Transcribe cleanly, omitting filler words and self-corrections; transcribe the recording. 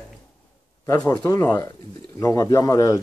Per fortuna non abbiamo reagito.